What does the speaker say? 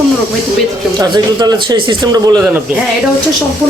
অন্যরকম, একটু ব্যতিক্রম। আচ্ছা, একটু তাহলে সেই সিস্টেমটা বলে দেন আপনি। হ্যাঁ, এটা হচ্ছে সম্পূর্ণ।